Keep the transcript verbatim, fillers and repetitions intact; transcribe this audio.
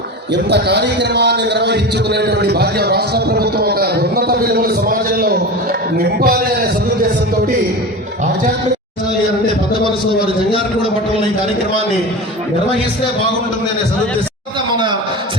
ఇంత కార్యక్రమాన్ని నిర్వహించుకునేటువంటి భాగ్యం రాష్ట్ర ప్రభుత్వం ఒక ఉన్నత విలువలు సమాజంలో నింపాలి అనే సదుద్దేశంతో ఆధ్యాత్మిక అంటే పెద్ద మనసులో వారు జంగారెడ్డిగూడెం పట్టణంలో ఈ కార్యక్రమాన్ని నిర్వహిస్తే బాగుంటుంది అనే సదుద్దేశం మన.